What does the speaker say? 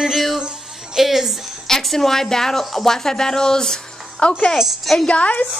Do is X and Y battle, Wi-Fi battles. Okay, and guys,